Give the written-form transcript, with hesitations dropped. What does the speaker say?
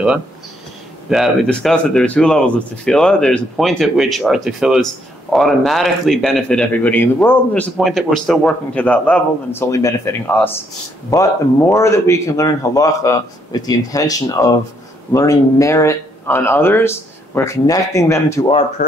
That we discussed that there are two levels of tefillah. There's a point at which our tefillahs automatically benefit everybody in the world, and there's a point that we're still working to that level and it's only benefiting us. But the more that we can learn halacha with the intention of learning merit on others, we're connecting them to our